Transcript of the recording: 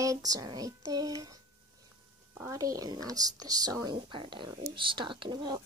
Legs are right there. Body, and that's the sewing part I was talking about.